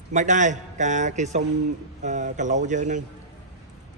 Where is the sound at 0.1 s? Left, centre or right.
Right.